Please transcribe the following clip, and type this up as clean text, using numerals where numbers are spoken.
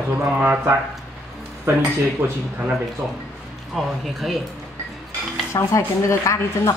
说妈妈再分一些过去他那边种。哦，也可以。香菜跟这个咖喱真的。